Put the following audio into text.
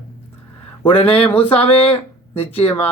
உடனே மூசாவே, நிச்சயமாக.